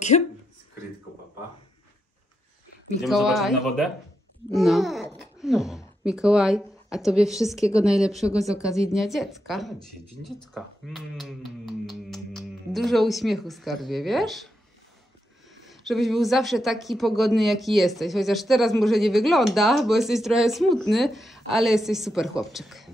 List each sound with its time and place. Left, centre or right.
0.1 s speech: left
3.0 s speech: centre
15.6 s speech: centre